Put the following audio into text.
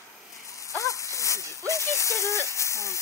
あ、うんちしてる。